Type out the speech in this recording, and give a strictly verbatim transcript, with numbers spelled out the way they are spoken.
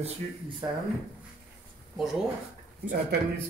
Monsieur Issam. Bonjour. Euh, permis.